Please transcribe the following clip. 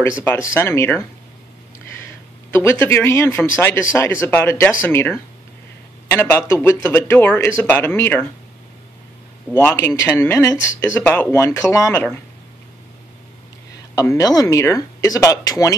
Is about a centimeter. The width of your hand from side to side is about a decimeter, and about the width of a door is about a meter. Walking 10 minutes is about 1 kilometer. A millimeter is about 20